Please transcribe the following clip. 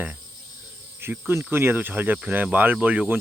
쥐 끈끈이에도 잘 잡히네. 말벌육은.